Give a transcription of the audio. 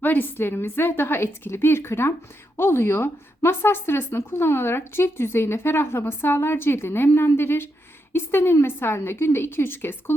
Varislerimize daha etkili bir krem oluyor. Masaj sırasında kullanılarak cilt yüzeyinde ferahlama sağlar, cildi nemlendirir. İstenilmesi halinde günde 2-3 kez.